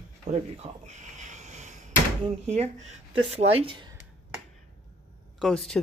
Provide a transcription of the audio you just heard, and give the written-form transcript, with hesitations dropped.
Whatever you call them. In here, this light goes to